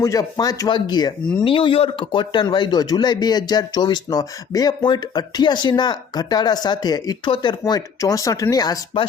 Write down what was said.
મુજબ 5 વાગ્યે New York cotton વાયદો જુલાઈ 2024નો 2.88ના ઘટાડા સાથે 78.64ની આસપાસ.